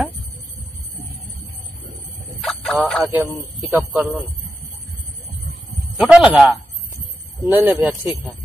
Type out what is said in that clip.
हाँ, आके पिकअप कर लो ना। चोटो लगा? नहीं नहीं भैया, ठीक है।